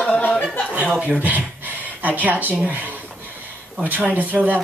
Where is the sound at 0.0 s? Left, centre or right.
Left.